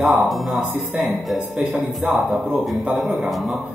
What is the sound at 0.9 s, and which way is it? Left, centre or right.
Speech, centre.